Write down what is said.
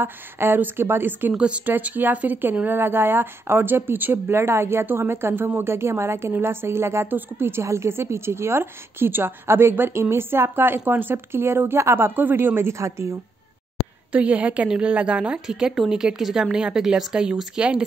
और उसके बाद स्किन को स्ट्रेच किया, फिर कैनुला लगाया और जब पीछे ब्लड आ गया तो हमें कंफर्म हो गया कि हमारा कैनुला सही लगा है, तो उसको पीछे हल्के से पीछे की ओर खींचा। अब एक बार इमेज से आपका कॉन्सेप्ट क्लियर हो गया, अब आपको वीडियो में दिखाती हूँ। तो यह है कैनुला लगाना, ठीक है। टूर्निकेट की जगह हमने यहाँ पे ग्लव्स का यूज़ किया है।